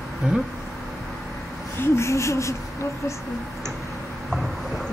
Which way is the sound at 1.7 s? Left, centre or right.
Left.